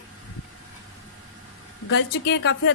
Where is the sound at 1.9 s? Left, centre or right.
Left.